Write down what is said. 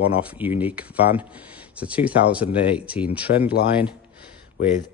One-off unique van. It's a 2018 Trendline with